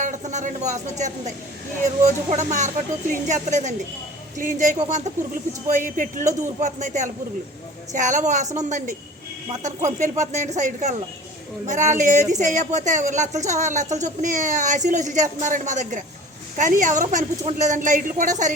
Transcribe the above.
ఆడుతున్నారండి, వాసన వచ్చేస్తుంది. ఈ రోజు కూడా మార్కెట్ క్లీన్ చేస్తలేదండి. క్లీన్ చేయకోకుండా పురుగులు పుచ్చిపోయి పెట్టుల్లో దూరిపోతున్నాయి తెల్ల పురుగులు. చాలా వాసన ఉందండి. మొత్తం కొంపెళ్ళిపోతున్నాయండి సైడ్ కల్లో. మరి వాళ్ళు ఏది చేయకపోతే లచ్చలు లచ్చలు చొప్పున ఆశీలు వసూలు చేస్తున్నారండి మా దగ్గర. కానీ ఎవరూ పనిపుచ్చుకుంటలేదండి. లైట్లు కూడా సరిగ్గా.